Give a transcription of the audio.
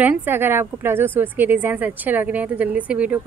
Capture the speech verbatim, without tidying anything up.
Friends, अगर आपको palazzo suits के डिज़ाइन अच्छे लग रहे हैं तो जल्दी से वीडियो को।